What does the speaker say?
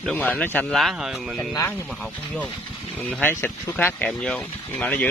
Đúng rồi, nó xanh lá thôi mình. Xanh lá nhưng mà họ không vô. Mình thấy xịt thuốc khác kèm vô nhưng mà nó giữ.